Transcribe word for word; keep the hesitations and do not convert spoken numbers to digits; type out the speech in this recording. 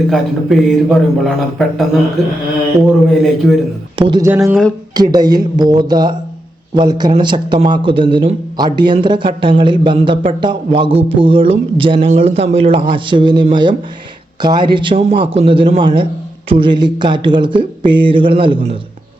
കാറ്റിന്റെ പേര് പറയുമ്പോഴാണ് അത് പെട്ടെന്ന് നമുക്ക് ഓർമ്മയിലേക്ക് വരുന്നത്. പൊതുജനങ്ങൾക്കിടയിൽ ബോധവൽക്കരണം ശക്തമാക്കുന്നതിനും അടിയന്തര ഘട്ടങ്ങളിൽ ബന്ധപ്പെട്ട വകുപ്പുകളും ജനങ്ങളും തമ്മിലുള്ള ആശയവിനിമയം കാര്യക്ഷമമാക്കുന്നതിനുമാണ് ചുഴലിക്കാറ്റുകൾക്ക് പേരുകൾ നൽകുന്നത്.